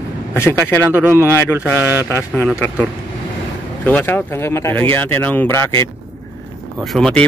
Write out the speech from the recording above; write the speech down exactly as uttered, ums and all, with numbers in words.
Kasi kasya lang to doon mga idol sa taas ng ano, tractor. So watch out hanggang matapos. Lagyan natin ng bracket. O, so matibay.